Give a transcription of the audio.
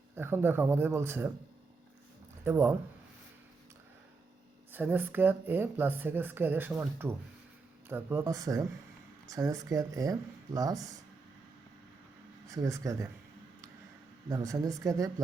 এখন দেখো, আমাদের বলছে এবং sine square A plus sec square A সমান টু। তারপর আছে sine square A plus sec square A। দেখো, সাইন স্কোয়ার এ।